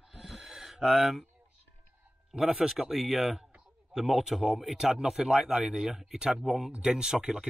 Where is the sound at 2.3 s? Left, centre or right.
Centre.